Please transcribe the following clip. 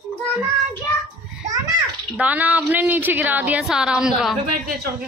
दाना आपने नीचे गिरा दिया सारा उनका।